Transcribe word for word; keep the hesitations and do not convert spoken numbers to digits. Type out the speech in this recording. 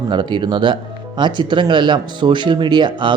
നടത്തിയിരുന്നത്. ആ ചിത്രങ്ങളെല്ലാം social media.